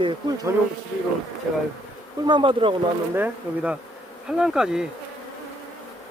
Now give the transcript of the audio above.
꿀 전용 수리로 제가 꿀만 받으라고 놨는데 여기다 산란까지.